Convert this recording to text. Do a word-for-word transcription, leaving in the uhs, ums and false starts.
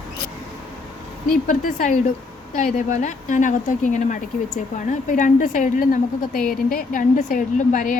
ഇനി ഇപ്പുറത്തെ സൈഡും ഇതേപോലെ ഞാൻ അകത്തേക്ക് ഇങ്ങനെ മടക്കി വെച്ചേക്കുവാണ്. ഇപ്പോൾ രണ്ട് സൈഡിലും നമുക്ക് തേരിന്റെ രണ്ട് സൈഡിലും വര.